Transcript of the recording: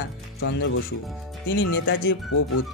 চন্দ্র বসু। তিনি নেতাজির প্রপৌত্র।